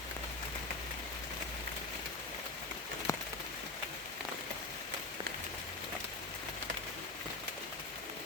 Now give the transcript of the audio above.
(no speech)